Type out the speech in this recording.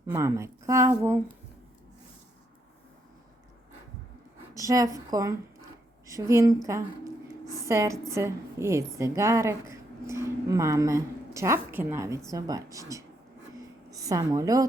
Mamy kawу, drzewko, szwinka, serce, є дзигарик, mamy czapki nawet, zobaczcie. Samolot.